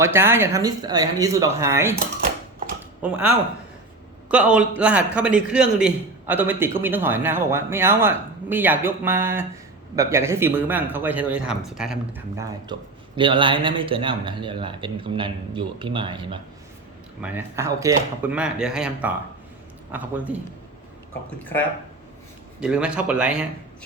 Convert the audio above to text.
อาจารย์อยากทำนิอยากทำอีซูดอกหาย ผมบอกเอ้า ก็เอารหัสเข้าไปในเครื่องดิ automatic ก็มีตั้งหอยหน้าเขาบอกว่าไม่เอาอ่ะไม่อยากยกมาแบบอยากจะใช้ฝีมือบ้างเขาก็ใช้ตัวนี้ทำสุดท้ายทำได้จบเรียนออนไลน์นะไม่เจอหน้าผมนะเรียนออนไลน์เป็นกำนันอยู่พี่หมายเห็นไหม ประมาณนี้อ่ะโอเคขอบคุณมากเดี๋ยวให้ทำต่อ อ่ะขอบคุณที่ ขอบคุณครับ อย่าลืมนะชอบกดไลค์ฮะ